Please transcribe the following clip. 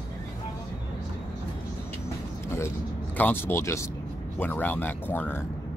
Okay, the constable just went around that corner.